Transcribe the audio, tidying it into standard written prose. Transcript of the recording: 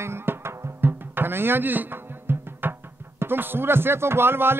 कन्हैया जी, तुम सूरत से तो ग्वाल वाले।